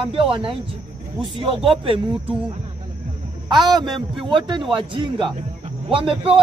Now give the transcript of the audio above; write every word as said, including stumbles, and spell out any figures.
Ambia wananchi usiogope mtu. Hao M P wote ni wajinga, wamepewa.